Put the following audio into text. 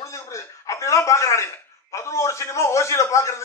முடிஞ்சதுக்கு அப்படியெல்லாம் பாக்குறானுங்க. 11 சினிமா ஓசியில பாக்குறது.